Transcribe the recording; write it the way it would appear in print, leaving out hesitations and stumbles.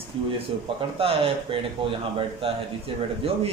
की वजह से वो पकड़ता है पेड़ को, जहाँ बैठता है, नीचे बैठता, जो भी।